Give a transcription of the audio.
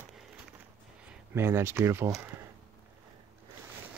Man, that's beautiful.